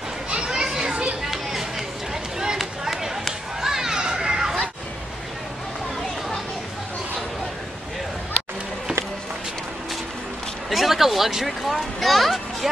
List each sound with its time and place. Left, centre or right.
0.3 s children playing: centre
1.3 s a sound: centre
2.6 s run: centre
3.6 s children playing: centre
10.7 s speech: centre